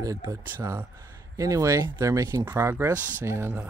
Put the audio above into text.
But anyway, they're making progress, and